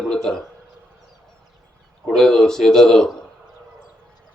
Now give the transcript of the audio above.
ಬಿಡ್ತಾರೆ, ಕುಡಿಯೋದು, ಸೇದೋದು.